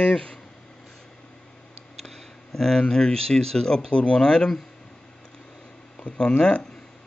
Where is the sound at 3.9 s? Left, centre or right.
Left.